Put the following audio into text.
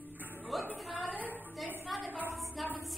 Rücken gerade, denkt dran, der Bauch ist nach.